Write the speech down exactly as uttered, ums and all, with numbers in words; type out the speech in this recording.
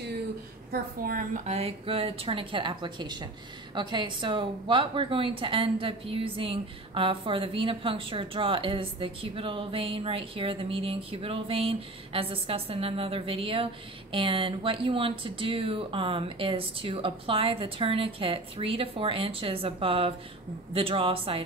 To perform a good tourniquet application. Okay, so what we're going to end up using uh, for the venipuncture draw is the cubital vein right here, the median cubital vein, as discussed in another video. And what you want to do um, is to apply the tourniquet three to four inches above the draw site.